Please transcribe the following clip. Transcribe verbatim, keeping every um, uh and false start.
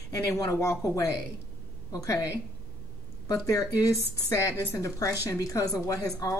And they want to walk away, okay? But there is sadness and depression because of what has